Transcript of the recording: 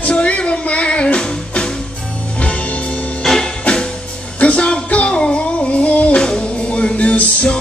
So evil man, 'cause I'm going to some.